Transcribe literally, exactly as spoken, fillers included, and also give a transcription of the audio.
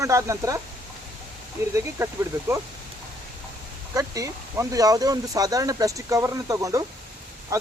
ಆದ ನಂತರ ಈ ರೀತಿಯಾಗಿ ಕಟ್ಟಿಬಿಡಬೇಕು. ಕಟ್ಟಿ ಒಂದು ಯಾವುದೇ ಒಂದು ಸಾಧಾರಣ ಪ್ಲಾಸ್ಟಿಕ್ ಕವರನ್ನು ತಗೊಂಡು.